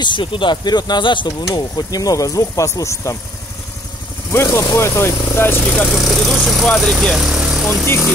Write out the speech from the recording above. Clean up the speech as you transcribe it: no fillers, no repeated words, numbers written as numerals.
Еще туда, вперед-назад, чтобы, ну, хоть немного звук послушать там. Выхлоп у этой тачки, как и в предыдущем квадрике, он тихий.